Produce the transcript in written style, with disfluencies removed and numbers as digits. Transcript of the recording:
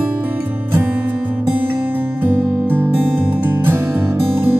(no speech)